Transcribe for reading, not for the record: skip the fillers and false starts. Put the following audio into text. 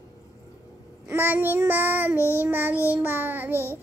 Mommy, mommy, mommy, mommy.